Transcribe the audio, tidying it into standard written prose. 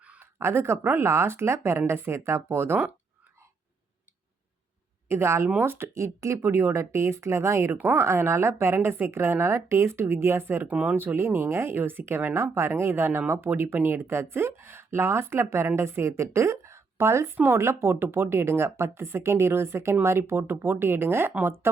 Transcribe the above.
அதுக்கப்புறம் லாஸ்ட்டில் பிரண்டை சேர்த்தா போதும். இது ஆல்மோஸ்ட் இட்லி பொடியோட டேஸ்ட்டில் தான் இருக்கும். அதனால் பிரண்டை சேர்க்குறதுனால டேஸ்ட்டு வித்தியாசம் இருக்குமோன்னு சொல்லி நீங்கள் யோசிக்க வேண்டாம். பாருங்கள், இதை நம்ம பொடி பண்ணி எடுத்தாச்சு. லாஸ்ட்டில் பிரண்டை சேர்த்துட்டு பல்ஸ் மோடில் போட்டு போட்டு எடுங்க. 10 செகண்ட் 20 செகண்ட் மாதிரி போட்டு போட்டு எடுங்க. மொத்தம்.